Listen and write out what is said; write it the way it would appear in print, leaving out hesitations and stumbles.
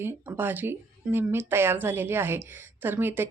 भाजी निम्मी तयार झालेली आहे. तर मी इथे.